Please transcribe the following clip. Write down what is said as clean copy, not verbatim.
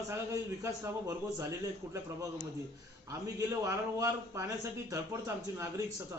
सांगा, काही विकास कामं भरघोस झालेले आहेत कुठल्या प्रभागामध्ये? आम्ही गेले वारंवार पाण्यासाठी धडपडतो आमचे नागरिक स्वतः.